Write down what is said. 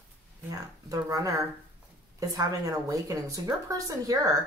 Yeah, the runner is having an awakening. So your person here